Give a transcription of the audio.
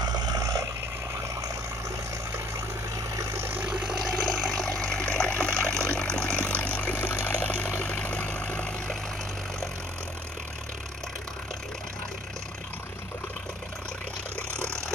(no speech)